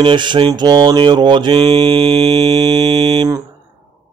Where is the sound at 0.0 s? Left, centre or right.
Right.